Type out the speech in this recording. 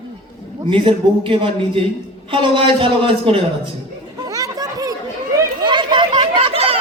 নিজের বউকে বা নিজেই hello guys hello guys করে বেড়াচ্ছে।